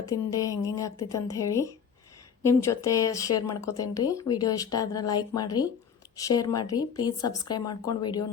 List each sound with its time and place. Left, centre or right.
0.1 s speech: centre